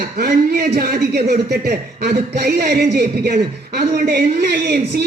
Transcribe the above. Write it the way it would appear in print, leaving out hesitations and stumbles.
അന്യജാതിക്ക് കൊടുത്തിട്ട് അത് കൈകാര്യം ചെയ്യിപ്പിക്കുകയാണ്. അതുകൊണ്ട് NIA.